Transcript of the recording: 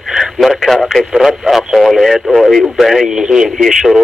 Marka khibrad aqooneed oo ay u baahan yihiin iyo shuruud.